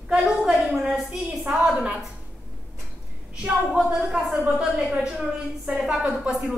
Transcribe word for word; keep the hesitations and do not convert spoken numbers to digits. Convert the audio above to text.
Călugării mănăstirii s-au adunat și au hotărât ca sărbătorile Crăciunului să le facă după stilul.